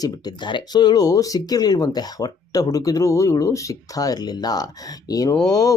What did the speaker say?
ಬಿಟ್ಟಿದ್ದಾರೆ. ಸೊ ಇವಳು ಸಿಕ್ಕಿರ್ಲಿಲ್ವಂತೆ. ಒಟ್ಟ ಹುಡುಕಿದ್ರು ಇವಳು ಸಿಗ್ತಾ ಇರಲಿಲ್ಲ. ಏನೋ.